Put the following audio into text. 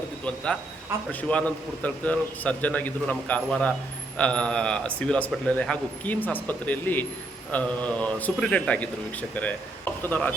ಅಂತ. ಆ ಶಿವಾನಂದ್ ಕುಡ್ತಲ್ಕರ್ ಸರ್ಜನ್ ಆಗಿದ್ದರು ನಮ್ಮ ಕಾರವಾರ ಸಿವಿಲ್ ಹಾಸ್ಪಿಟಲಲ್ಲಿ ಹಾಗೂ ಕೀಮ್ಸ್ ಆಸ್ಪತ್ರೆಯಲ್ಲಿ ಸೂಪ್ರಿಡೆಂಟ್ ಆಗಿದ್ದರು ವೀಕ್ಷಕರೇ. ಪಕ್ಕದ.